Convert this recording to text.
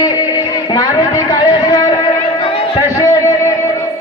मारुती काळे sir तसेच.